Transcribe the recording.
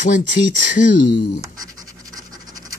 22.